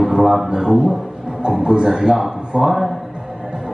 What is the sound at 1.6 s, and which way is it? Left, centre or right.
Speech, right.